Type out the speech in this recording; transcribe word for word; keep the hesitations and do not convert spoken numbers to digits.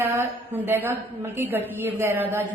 ہوندا ہیگا، مطلب کہ گٹھیے وغیرہ دا۔